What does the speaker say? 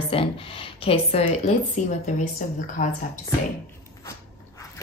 Okay, so let's see what the rest of the cards have to say.